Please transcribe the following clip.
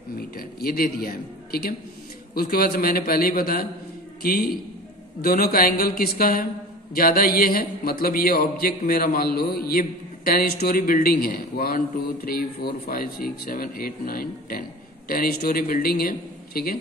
Metre, ये दे दिया है, ठीक है। उसके बाद से मैंने पहले ही बताया कि दोनों का एंगल किसका है ज़्यादा, ये है, मतलब ये ऑब्जेक्ट मेरा मान लो ये 10 स्टोरी बिल्डिंग है, 1 2 3 4 5 6 7 8 9 10, 10 स्टोरी बिल्डिंग है, ठीक है।